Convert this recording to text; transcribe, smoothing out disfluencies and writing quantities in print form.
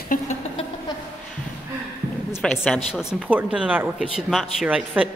It's very essential. It's important in an artwork. It should match your outfit.